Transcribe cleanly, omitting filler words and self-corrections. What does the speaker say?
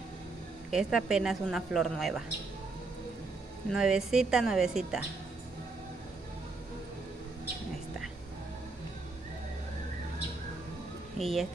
Esta apenas es una flor nueva. Nuevecita, nuevecita. Ahí está. Y esta.